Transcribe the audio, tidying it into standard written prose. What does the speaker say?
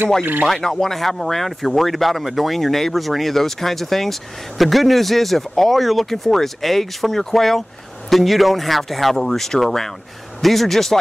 Why you might not want to have them around if you're worried about them annoying your neighbors or any of those kinds of things. The good news is if all you're looking for is eggs from your quail, then you don't have to have a rooster around. These are just like